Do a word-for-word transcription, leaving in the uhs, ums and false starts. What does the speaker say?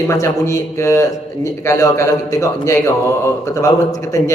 Macam bunyi ke kalau kalau kita tengok nyai ke, kata baru kata nyai.